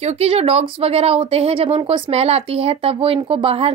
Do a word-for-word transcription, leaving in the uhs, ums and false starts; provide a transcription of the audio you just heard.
क्योंकि जो डॉग्स वगैरह होते हैं जब उनको स्मेल आती है तब वो इनको बाहर।